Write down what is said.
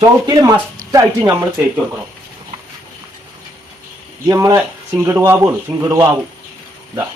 ചോട്ടിൽ മസ്റ്റായിട്ട് നമ്മൾ തേച്ച് കൊടുക്കണം. ഇത് നമ്മളെ സിങ്കിട് വാബുമാണ്, സിങ്കിട് വാബു. ഇതാ.